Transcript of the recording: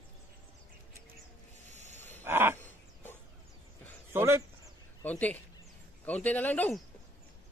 Ah! Solid. Kaunti. Kaunti na lang dong.